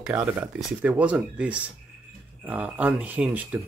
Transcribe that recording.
Out about this, if there wasn't this unhinged